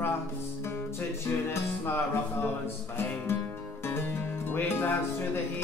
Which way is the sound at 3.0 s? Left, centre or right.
Left.